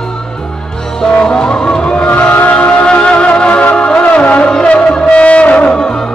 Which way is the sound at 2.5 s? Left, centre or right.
Left.